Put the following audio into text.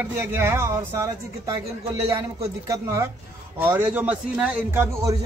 दिया गया है और सारा चीज़ ताकि उनको ले जाने में कोई दिक्कत ना हो। और ये जो मशीन है इनका भी ओरिजिनल।